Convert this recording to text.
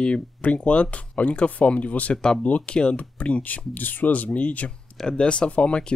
E por enquanto, a única forma de você estar bloqueando print de suas mídias é dessa forma aqui.